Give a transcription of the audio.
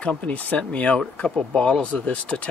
Company sent me out a couple bottles of this to